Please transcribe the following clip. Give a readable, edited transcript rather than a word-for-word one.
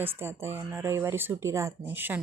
असते. आता यांना रविवारी सुट्टी राहत नाही.